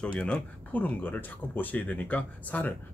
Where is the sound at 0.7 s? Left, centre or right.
Left.